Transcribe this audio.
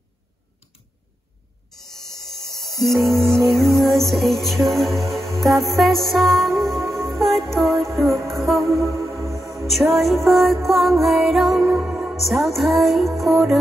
Mình ngơi dậy chưa, cà phê sáng với tôi được không? Chơi vơi qua ngày đông, sao thấy cô đơn.